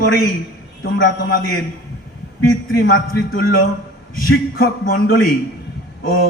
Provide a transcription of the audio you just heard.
পরেই তোমরা তোমাদের পিতৃমাতৃতুল্য শিক্ষক মণ্ডলী ও।